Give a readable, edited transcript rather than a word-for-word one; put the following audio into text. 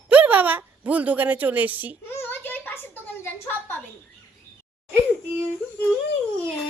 দূর বাবা, ভুল দোকানে চলে এসেছি। ওই যে ওই পাশের দোকানে যান, সব পাবেন।